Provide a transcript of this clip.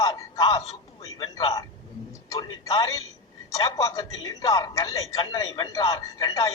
கா சுப்புவை வென்றார். 96இல் சேப்பாக்கத்தில் நின்றார், நெல்லை கண்ணனை வென்றார்.